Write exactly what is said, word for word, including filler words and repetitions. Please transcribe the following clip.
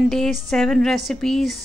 Days, seven recipes.